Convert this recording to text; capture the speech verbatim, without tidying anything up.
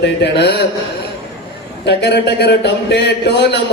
ಐತೆ ಅಣ್ಣ. ಟಕರ ಟಕರ ಟಮಟೆ ಟೋ ನಮ್ಮ.